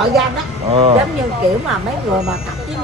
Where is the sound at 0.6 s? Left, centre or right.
Right.